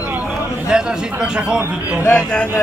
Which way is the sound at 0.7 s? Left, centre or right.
Centre.